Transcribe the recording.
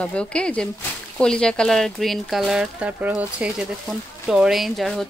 হবে। ওকে, যে কলিজা কালার আর গ্রিন কালার, তারপরে হচ্ছে এই যে দেখুন অরেঞ্জ আর হচ্ছে।